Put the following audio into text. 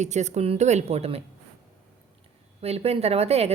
Stitch చేసుకుంటూ వెళ్ళిపోవటమే. వెళ్ళిపోయిన తర్వాత.